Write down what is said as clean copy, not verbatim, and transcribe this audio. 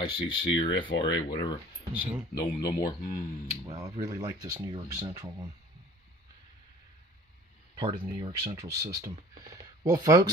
ICC or FRA, whatever. So no more. Well, I really like this New York Central one. Part of the New York Central system. Well, folks,